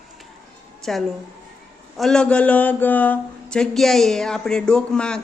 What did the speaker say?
ચાલો, અલગ અલગ જગ્યાએ આપણે ડોકમાં.